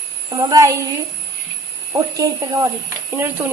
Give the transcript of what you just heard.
നമ്മ ബാഗിൽ ഒട്ടിയേൽപ്പൊക്കെ മതി. പിന്നെ ഒരു തുണി.